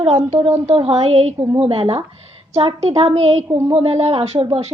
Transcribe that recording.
অন্তর অন্তর হয় এই কুম্ভ মেলা। চারটি ধামে এই কুম্ভ মেলার আসর বসে।